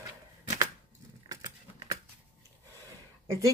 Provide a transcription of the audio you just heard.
I think.